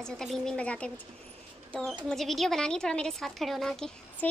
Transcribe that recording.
जो होता है बीन बीन बजाते कुछ। तो मुझे वीडियो बनानी है, थोड़ा मेरे साथ खड़े होना आके।